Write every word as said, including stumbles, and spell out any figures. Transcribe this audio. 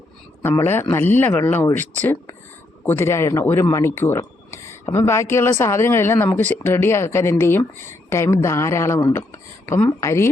നമ്മൾ നല്ല വെള്ളം ഒഴിച്ച് കുതിരാനിടണം ഒരു മണിക്കൂർ. അപ്പം ബാക്കിയുള്ള സാധനങ്ങളെല്ലാം നമുക്ക് റെഡിയാക്കാൻ എന്ത് ചെയ്യും, ടൈം ധാരാളമുണ്ട്. അപ്പം അരി.